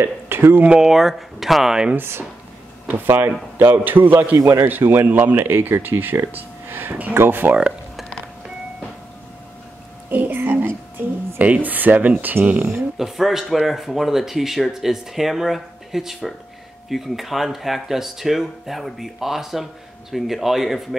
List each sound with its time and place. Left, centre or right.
0.0 s speech: right
0.7 s speech: centre
2.0 s speech: right
4.4 s a man's voice: right
4.6 s speech: right
6.3 s a sound: right
7.2 s speech: right
10.0 s speech: right
12.9 s speech: centre